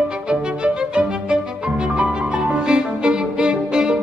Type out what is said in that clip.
(no speech)